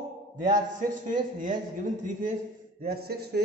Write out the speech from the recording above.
There are six phases. Here is given three phases. There are six phases.